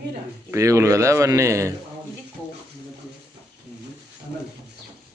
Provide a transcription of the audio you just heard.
పేగులు కదా అవన్నీ. ఇది కొవ్వు.